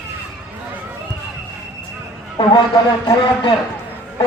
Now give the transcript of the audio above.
উভয় দলের খেলোয়াড়দের।